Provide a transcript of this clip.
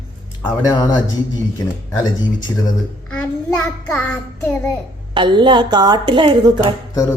അവിടെയാണ് അജി ജീവിക്കണത്, അല്ല ജീവിച്ചിരുന്നത്. അല്ല, കാറ്ററ്. അല്ല, കാട്ടിലായിരുന്നു അത്രേ. ഖത്തർ.